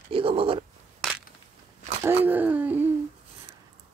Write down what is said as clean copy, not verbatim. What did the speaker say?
이거 먹어라. 아이고.